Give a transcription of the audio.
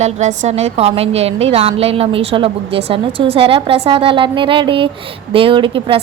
Dress అనేది comment చేయండి. ఇది ఆన్లైన్లో మీషోలో బుక్ చేశాను. చూసారా, ప్రసాదాలు అన్నీ రెడీ. దేవుడికి.